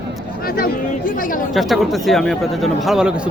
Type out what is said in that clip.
চেষ্টা করতেছি আমি আপনাদের জন্য ভালো ভালো কিছু।